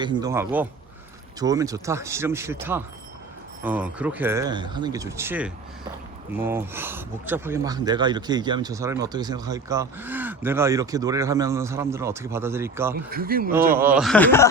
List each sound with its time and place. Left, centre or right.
0.0 s speech: centre
13.1 s speech: right
13.7 s speech: centre